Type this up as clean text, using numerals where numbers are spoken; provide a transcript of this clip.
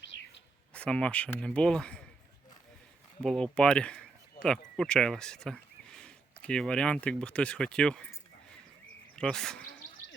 Сама ще не була. Була в парі. Так, училася. Це такий варіант, якби хтось хотів. Раз.